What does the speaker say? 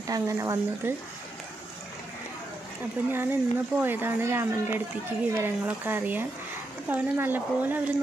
അങ്ങനെ വന്നത്. അപ്പോൾ ഞാൻ ഇന്ന് പോയതാണ് രാമന്റെ അടുത്തേക്ക് വിവരങ്ങളൊക്കെ അറിയാൻ. അപ്പോൾ അവനെ നല്ലപോലെ അവർ.